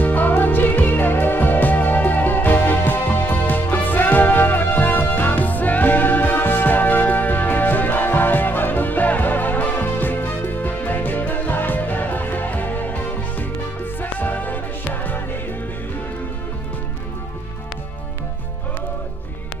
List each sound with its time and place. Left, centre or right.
0.0 s music: left